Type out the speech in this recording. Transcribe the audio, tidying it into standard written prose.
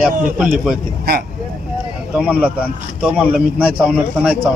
आपली खुल्ली पळते. तो म्हणला होता आणि तो म्हणला मी नाही चावणार तर नाही चावणार.